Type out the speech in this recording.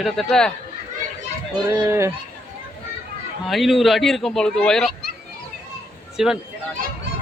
கிட்டத்தட்ட ஒரு 500 அடி இருக்கும் பொழுது உயரம் சிவன்.